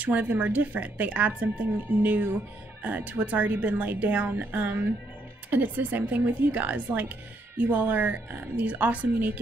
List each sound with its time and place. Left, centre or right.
0.0 s a woman's voice: right